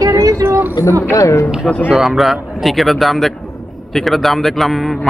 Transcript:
তো আমরা টিকিটের দাম দেখলাম।